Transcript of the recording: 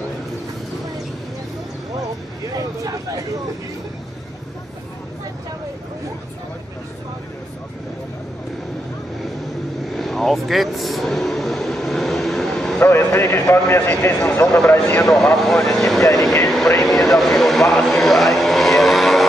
Auf geht's! So, jetzt bin ich gespannt, wer sich diesen Sonderpreis hier noch abholt. Es gibt ja eine Geldprämie dafür. Was für ein